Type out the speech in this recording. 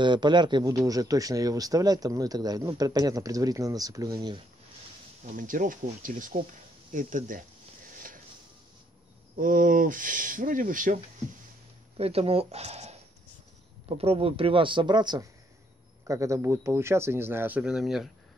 поляркой буду уже точно ее выставлять, там, ну и так далее. Ну, понятно, предварительно нацеплю на нее монтировку, телескоп и т.д. Вроде бы все. Поэтому попробую при вас собраться. Как это будет получаться, не знаю. Особенно меня.